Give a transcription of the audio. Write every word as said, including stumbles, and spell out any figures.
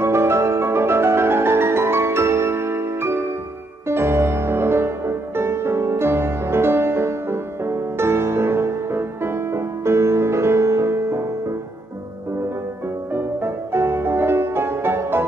(no speech)